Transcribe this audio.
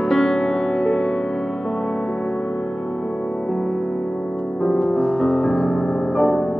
(no speech)